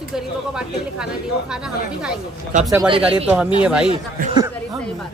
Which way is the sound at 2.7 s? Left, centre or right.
Centre.